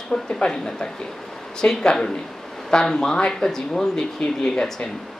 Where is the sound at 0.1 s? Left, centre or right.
Centre.